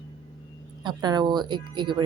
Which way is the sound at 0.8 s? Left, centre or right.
Centre.